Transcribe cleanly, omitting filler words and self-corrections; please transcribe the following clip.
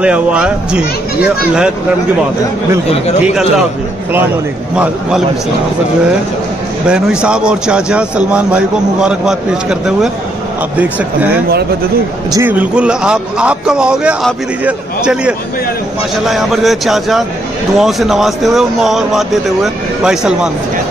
हुआ है जी, ये अल्लाह के करम की बात है। बिल्कुल ठीक, अल्लाह हाफिज़, सलाम अलैकुम। वालेकुम सलाम। पर जो है बहनोई साहब और चाचा सलमान भाई को मुबारकबाद पेश करते हुए आप देख सकते हैं। मुबारकबाद दे दूँ? जी बिल्कुल, आप कब आओगे, आप ही दीजिए। चलिए माशाल्लाह, यहाँ पर जो है चाचा दुआओं से नवाजते हुए मुबारकबाद देते हुए भाई सलमान।